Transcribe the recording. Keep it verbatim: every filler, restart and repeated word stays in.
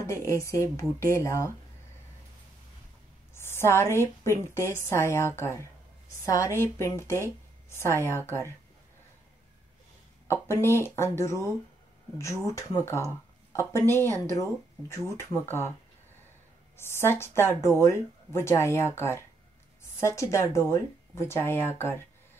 دے ایسے بوٹے لا، سارے پنڈ تے سایہ کر، سارے پنڈ تے سایہ کر۔ اپنے اندروں جھوٹ مکا، اپنے اندروں جھوٹ مکا، سچ دا ڈھول وجایا کر، سچ دا ڈھول وجایا کر۔